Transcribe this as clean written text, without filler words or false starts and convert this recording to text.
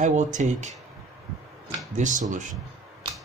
I will take this solution.